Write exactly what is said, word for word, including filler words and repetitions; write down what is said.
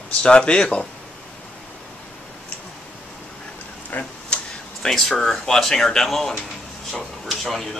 Stop vehicle. All right. Thanks for watching our demo, and show, we're showing you the